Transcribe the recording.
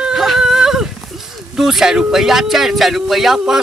200 रुपया, 400 रुपया, 5।